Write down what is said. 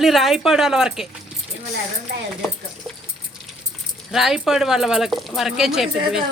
రాయిపాడు వాళ్ళ వరకే, రాయిపాడు వాళ్ళ వరకే చేపింది.